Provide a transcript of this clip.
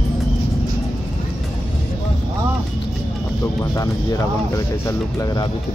आप लोग बताना दीजिए रावण का कैसा लुक लग रहा है अभी।